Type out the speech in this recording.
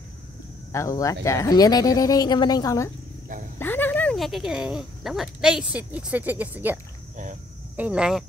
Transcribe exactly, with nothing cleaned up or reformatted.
Ừ quá trời, hình như đây đây đây đây bên đây con nữa. Đó đó đó, nghe cái cái đúng rồi. Đây xịt xịt xịt xịt. Đây nè.